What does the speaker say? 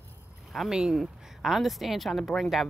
I mean, I understand trying to bring